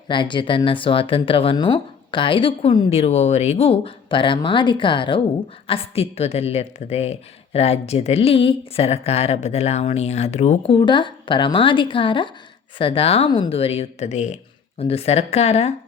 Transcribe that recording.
ರಾಜ್ಯ ತನ್ನ ಸ್ವಾತಂತ್ರ್ಯವನ್ನು ಕಾಯ್ದುಕೊಂಡಿರುವವರೆಗೂ ಪರಮಾಧಿಕಾರವು ಅಸ್ತಿತ್ವದಲ್ಲಿರ್ತದೆ. ರಾಜ್ಯದಲ್ಲಿ ಸರಕಾರ ಬದಲಾವಣೆಯಾದರೂ ಕೂಡ ಪರಮಾಧಿಕಾರ ಸದಾ ಮುಂದುವರಿಯುತ್ತದೆ. ಒಂದು ಸರ್ಕಾರ.